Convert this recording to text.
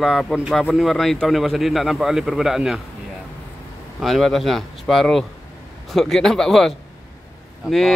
Plafon ini warna hitam nih bos, jadi tidak nampak kali perbedaannya. Iya. Nah, ini batasnya separuh. Oke, nampak bos. Ini.